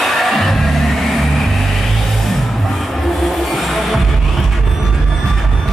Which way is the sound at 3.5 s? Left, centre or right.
Centre.